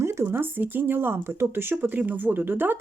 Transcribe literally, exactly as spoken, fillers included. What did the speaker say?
У нас світіння лампи, тобто, що потрібно в воду додати,